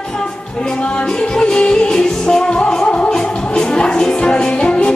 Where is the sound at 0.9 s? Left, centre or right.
Centre.